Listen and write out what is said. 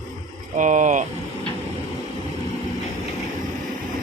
ก็